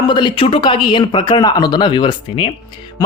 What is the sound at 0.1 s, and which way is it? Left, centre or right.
Speech, centre.